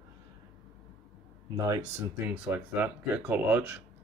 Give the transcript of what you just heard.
knights and things like that. Get a collage.